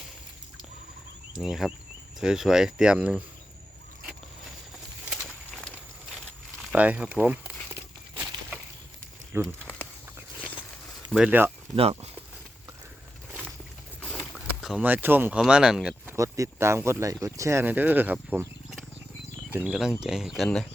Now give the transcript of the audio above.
นี่ครับ สวยๆ เตรียมหนึ่ง ไปครับผม รุ่น เบิดแล้วพี่น้อง เขามาชมเขามานั่นก็กดติดตามกดไลค์กดแชร์หน่อยเด้อครับผม เป็นกำลังใจให้กันนะ